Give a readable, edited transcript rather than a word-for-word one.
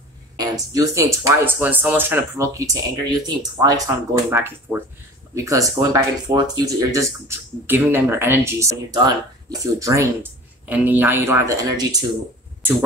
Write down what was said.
And you think twice when someone's trying to provoke you to anger, you think twice on going back and forth. Because going back and forth, you're just giving them your energy. So when you're done, you feel drained. And now you don't have the energy to